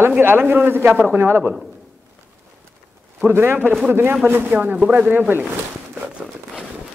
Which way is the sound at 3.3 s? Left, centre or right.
Right.